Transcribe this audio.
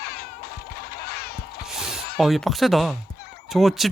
아, 이게 빡세다. 저거 집.